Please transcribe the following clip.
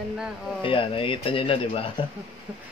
Na, oh. Ayan, nakikita niyo na, di ba?